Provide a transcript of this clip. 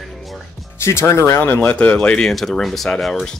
Anymore. She turned around and let the lady into the room beside ours.